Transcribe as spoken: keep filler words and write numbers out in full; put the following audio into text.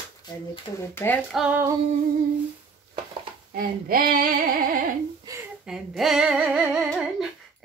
And you put it back on. And then, and then.